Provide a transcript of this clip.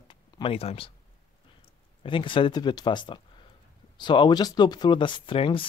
many times. I think it's a little bit faster. So I will just loop through the strings.